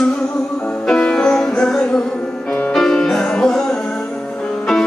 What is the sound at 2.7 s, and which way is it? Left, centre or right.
Music, centre.